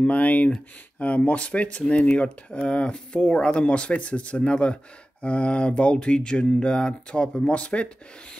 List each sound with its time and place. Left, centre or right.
0.0 s speech: left